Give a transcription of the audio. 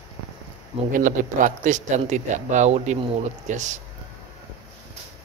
Mungkin lebih praktis dan tidak bau di mulut guys.